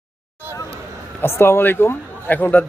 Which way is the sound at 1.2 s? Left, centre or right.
Left.